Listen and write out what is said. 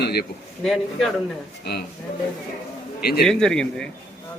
చెప్పు. నేను ఇంటికాడ ఉన్నా. నేను లేను. ఏం ఏం జరిగింది?